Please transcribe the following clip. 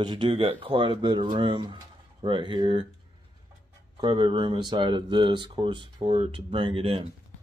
But you do got quite a bit of room right here, quite a bit of room inside of this core support to bring it in.